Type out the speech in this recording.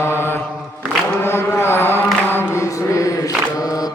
नवग्रहा मागी श्रेष्ठ.